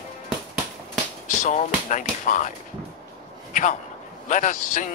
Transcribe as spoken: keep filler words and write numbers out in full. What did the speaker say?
Psalm ninety-five. Come, let us sing.